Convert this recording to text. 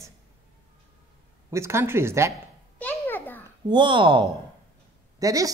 Which country is that? Canada. Wow, that is